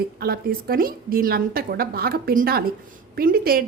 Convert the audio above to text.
అలా తీసుకొని దీనిలంతా కూడా బాగా పిండాలి. పిండితే.